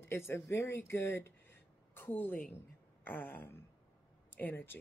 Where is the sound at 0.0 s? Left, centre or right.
Left.